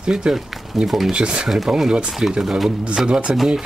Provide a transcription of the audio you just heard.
23, не помню, честно говоря, по-моему, 23, да. Вот за 20 дней.